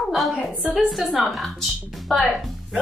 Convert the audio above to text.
Okay, so this does not match, but